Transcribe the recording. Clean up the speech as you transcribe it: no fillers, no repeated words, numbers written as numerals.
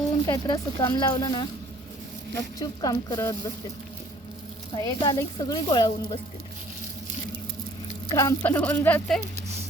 काहीतरी असं काम लावलं ना, मग चूप काम करत बसते. एक आलं की सगळी गोळा होऊन बसते, काम पण होऊन जाते.